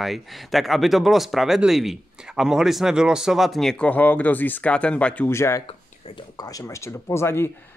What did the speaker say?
Tak aby to bylo spravedlivý a mohli jsme vylosovat někoho, kdo získá ten baťůžek. To ukážeme ještě do pozadí.